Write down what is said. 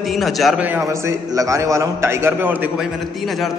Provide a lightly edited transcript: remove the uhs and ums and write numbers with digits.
3000 रुपये यहाँ पर से लगाने वाला हूँ टाइगर पे। और देखो भाई मैंने 3000।